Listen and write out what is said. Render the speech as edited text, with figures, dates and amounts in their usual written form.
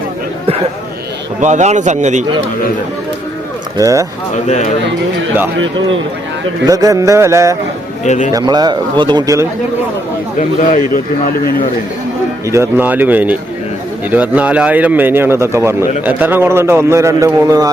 അപ്പൊ അതാണ് സംഗതി. ഇതാ. ഇതൊക്കെ എന്താ വില? നമ്മളെ പോത്തുകുട്ടികള്? ഇതെന്താ 24 മേനി പറയുന്നുണ്ട്. 24 മേനി, 24,000 മേനിയാണ് ഇതൊക്കെ പറഞ്ഞത്. എത്ര എണ്ണം കൊടുക്കുന്നുണ്ട്? 1, 2, 3, 4.